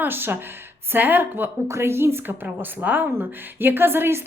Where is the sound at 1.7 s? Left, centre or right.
Right.